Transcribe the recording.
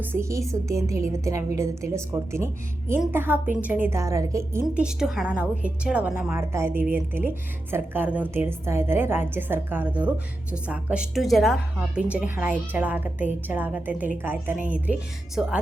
ಸಿಹಿ ಸುದ್ದಿ ಅಂತ ಹೇಳಿ ಇವತ್ತಿನ ವಿಡಿಯೋದಲ್ಲಿ ತಿಳಿಸ್ಕೊಡ್ತೀನಿ. ಇಂತಹ ಪಿಂಚಣಿದಾರರಿಗೆ ಇಂತಿಷ್ಟು ಹಣ ನಾವು ಹೆಚ್ಚಳವನ್ನು ಮಾಡ್ತಾ ಇದ್ದೀವಿ ಅಂತೇಳಿ ಸರ್ಕಾರದವ್ರು ತಿಳಿಸ್ತಾ ಇದ್ದಾರೆ, ರಾಜ್ಯ ಸರ್ಕಾರದವರು. ಸೊ ಸಾಕಷ್ಟು ಜನ ಪಿಂಚಣಿ ಹಣ ಹೆಚ್ಚಳ ಆಗುತ್ತೆ, ಹೆಚ್ಚಳ ಆಗುತ್ತೆ ಅಂತೇಳಿ ಕಾಯ್ತಾನೇ ಇದ್ರಿ. ಸೊ.